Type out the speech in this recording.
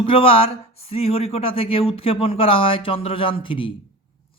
শুক্রবার শ্রীহরিকোটা থেকে উৎক্ষেপণ করা হয় চন্দ্রযান 3।